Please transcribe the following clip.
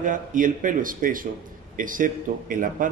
Y el pelo espeso, excepto en la parte.